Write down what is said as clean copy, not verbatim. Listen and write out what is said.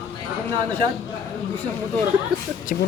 Kung na ano siya, ubos yung motor. Siguro.